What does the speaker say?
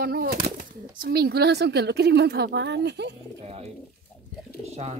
Ono seminggu langsung geluk kiriman bapakne. Kayak pisan.